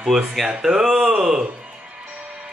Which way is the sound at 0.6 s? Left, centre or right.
Centre.